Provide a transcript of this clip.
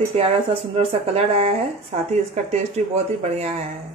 प्यारा सा सुंदर सा कलर आया है, साथ ही इसका टेस्ट भी बहुत ही बढ़िया आया है।